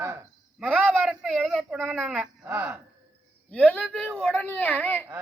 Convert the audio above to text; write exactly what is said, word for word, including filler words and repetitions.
மகாபாரதத்தை எழுத தொடங்கினாங்க. எழுதி உடனே.